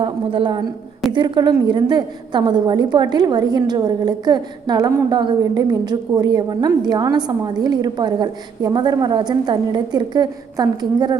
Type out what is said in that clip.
முதலான பிதுர்களும் இருந்து தமது வழிபாட்டில் வருகின்றவர்களுக்கு நலம் உண்டாக வேண்டும் என்று கோரிய வண்ணம் தியான சமாதியில் இருப்பார்கள். யமதர்மராஜன் தன்னிடத்திற்கு தன் கிங்கரர்.